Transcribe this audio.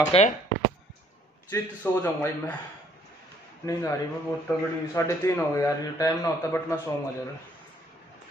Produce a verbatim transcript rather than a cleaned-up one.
Okay चित सो जाऊंगा मैं, नींद आ रही है बहुत तगड़ी। साढ़े तीन हो गए यार, ये टाइम ना होता बट मैं सोऊंगा जरूर।